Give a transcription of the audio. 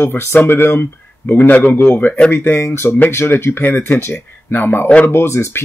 Over some of them, but we're not going to go over everything. So make sure that you're paying attention. Now, my audibles is